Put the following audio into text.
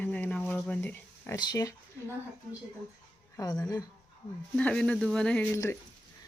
ಹಂಗಾಗಿ ನಾವು ಒಳಗೆ ಬಂದ್ವಿ. ಅರ್ಶಿಯ ಹೌದನ? ನಾವಿನ್ನೂ ದುವನ ಹೇಳಿಲ್ರಿ.